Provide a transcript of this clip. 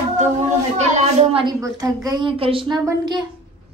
दोनों थके, लाडो हमारी थक गई है कृष्णा बन के।